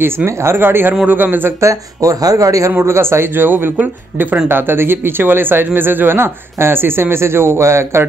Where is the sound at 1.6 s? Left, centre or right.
Right.